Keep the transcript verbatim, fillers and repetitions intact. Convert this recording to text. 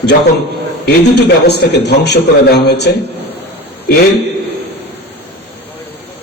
যখন এই দুটো ব্যবস্থাকে ধ্বংস করে দেওয়া হয়েছে, এর।